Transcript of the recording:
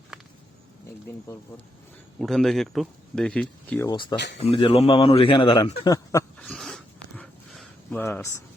একদিন পর পর। উঠেন দেখি একটু, দেখি কি অবস্থা। আপনি যে লম্বা মানুষ, এখানে দাঁড়ান। বাস।